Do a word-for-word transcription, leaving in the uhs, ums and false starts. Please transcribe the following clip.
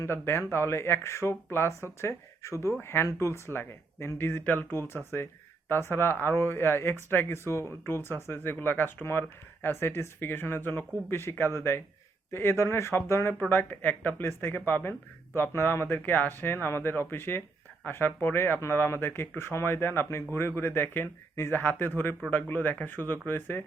দেন তাহলে একশো প্লাস হচ্ছে শুধু হ্যান্ড টুলস লাগে, দেন ডিজিটাল টুলস আছে, তাছাড়া আরও এক্সট্রা কিছু টুলস আছে যেগুলো কাস্টমার স্যাটিসফিকেশনের জন্য খুব বেশি কাজে দেয়। তো এ ধরনের সব ধরনের প্রোডাক্ট একটা প্লেস থেকে পাবেন। তো আপনারা আমাদেরকে আসেন, আমাদের অফিসে আসার পরে আপনারা আমাদেরকে একটু সময় দেন, আপনি ঘুরে ঘুরে দেখেন, নিজে হাতে ধরে প্রোডাক্টগুলো দেখার সুযোগ রয়েছে।